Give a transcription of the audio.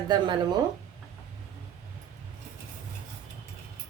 మనము.